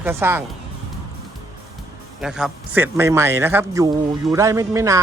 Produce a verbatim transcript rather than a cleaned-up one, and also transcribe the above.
ก็สร้าง นะครับ เสร็จใหม่ ๆ นะครับ อยู่อยู่ได้ไม่ไม่นาน